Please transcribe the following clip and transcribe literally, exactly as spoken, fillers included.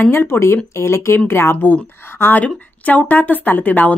മഞ്ഞൾപ്പൊടിയും ഏലക്കയും ഗ്രാമ്പുവും ആരും ചവിട്ടാത്ത സ്ഥലത്തിടാവുന്ന.